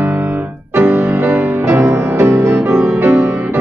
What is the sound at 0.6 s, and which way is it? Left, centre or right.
Music, right.